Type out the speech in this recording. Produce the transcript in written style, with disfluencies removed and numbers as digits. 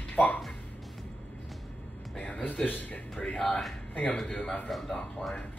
Fuck. Man, those dishes are getting pretty high. I think I'm gonna do them after I'm done playing.